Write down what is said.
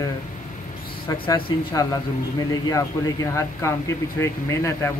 Success इंशाल्लाह ज़रूर मिलेगी आपको, लेकिन हर काम के पीछे एक मेहनत है।